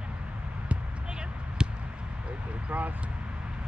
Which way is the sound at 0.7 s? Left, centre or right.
Centre.